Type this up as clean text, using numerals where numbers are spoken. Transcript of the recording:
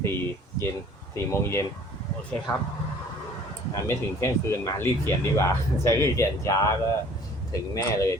4 เย็น 4 โมงเย็น โอเคครับ ไม่ถึงเที่ยงคืนมารีบเขียนดีกว่า ใช้รีบเขียนช้าก็ถึงแน่เลย